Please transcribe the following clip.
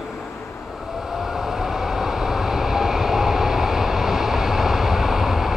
(no speech)